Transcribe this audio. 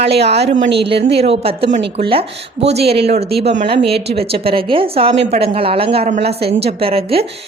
காலை 6 மணியிலிருந்து இரவு 10 மணிக்குள்ளே பூஜை அறையில் ஒரு தீபமெல்லாம் ஏற்றி வச்ச பிறகு சாமி படங்கள் அலங்காரமெல்லாம் செஞ்ச பிறகு.